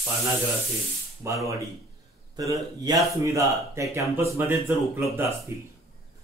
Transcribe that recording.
पाळणाघर असेल, बालवाडी, तर या सुविधा त्या कॅम्पसमध्येच जर उपलब्ध असतील.